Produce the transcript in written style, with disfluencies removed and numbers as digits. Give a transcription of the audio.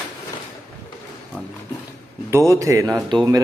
दो थे ना, दो मेरा।